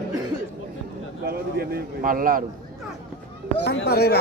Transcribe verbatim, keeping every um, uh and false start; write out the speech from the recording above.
পাল্লা আৰু।